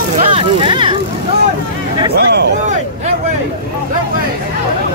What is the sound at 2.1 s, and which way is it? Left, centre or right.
Speech, right.